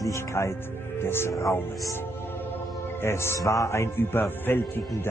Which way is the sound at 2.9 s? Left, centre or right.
Left.